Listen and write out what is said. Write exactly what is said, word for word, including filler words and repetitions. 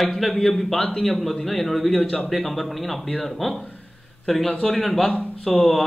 ஆக்சுவலாக விஎஃப்பி பார்த்தீங்க அப்படின்னு பார்த்தீங்கன்னா என்னோட வீடியோ வச்சு அப்படியே கம்பேர் பண்ணிங்கன்னா அப்படியே தான் இருக்கும், சரிங்களா? சாரி நண்பா. ஸோ.